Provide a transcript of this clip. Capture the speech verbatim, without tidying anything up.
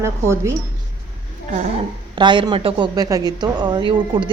ಹೋದ್ವಿ, ರಾಯರ ಮಠಕ್ಕೆ ಹೋಗಬೇಕಾಗಿತ್ತು. ಇವಳು ಕುಡ್ದು.